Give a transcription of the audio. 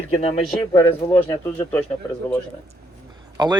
Тільки на межі перезволоження, тут же точно перезволожене. Але